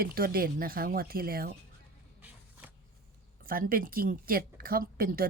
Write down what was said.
เป็นตัวเด่นนะคะงวดที่แล้ว ฝันเป็นจริง7เขาเป็นตัว